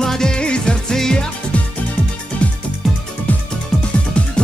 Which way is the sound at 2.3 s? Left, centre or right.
Left.